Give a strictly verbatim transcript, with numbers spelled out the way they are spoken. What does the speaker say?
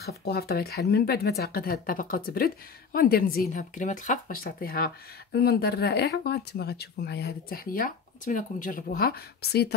خفقوها بطبيعة الحال. من بعد ما تعقد هذه الطبقة وتبرد، غندير نزينها بكريمه الخفق باش تعطيها المنظر الرائع. وأنتم غتشوفوا معايا هذه التحلية، نتمنى لكم تجربوها، بسيطة.